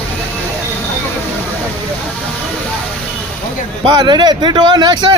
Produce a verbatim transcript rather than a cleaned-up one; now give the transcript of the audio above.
Ready, three two one action.